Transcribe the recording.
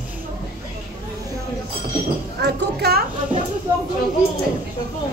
Un coca, un verre de Bordeaux, une.